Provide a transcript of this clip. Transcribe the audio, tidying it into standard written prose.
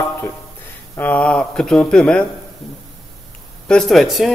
Фактори. Като например, представете си